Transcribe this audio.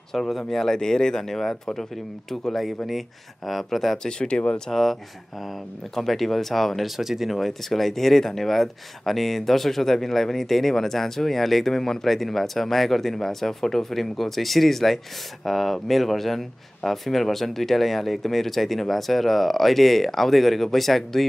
सर्वप्रथम यहाँलाई धेरै धन्यवाद। फोटो फिल्म 2 को लागि पनि प्रताप चाहिँ सुइटेबल छ, कम्प्याटिबल छ भनेर सोचिदिनु भयो, त्यसको लागि धेरै धन्यवाद। अनि दर्शक श्रोताबिनलाई पनि त्यही नै भन्न चाहन्छु, यहाँले एकदमै मन पराइदिनु भएको छ, माया गरिदिनु भएको छ। फोटो फिल्मको चाहिँ सिरिजलाई मेल version female version दुइटालाई यहाँले एकदमै रुचाइदिनु भएको छ र अहिले आउँदै गरेको वैशाख 2।